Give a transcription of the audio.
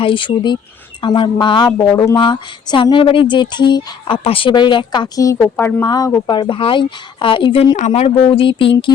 ভাই সুদীপ, আমার মা, বড় মা, সামনের বাড়ির জেঠি, আর পাশের বাড়ির এক কাকি, গোপার মা, গোপার ভাই, ইভেন আমার বৌদি পিঙ্কি।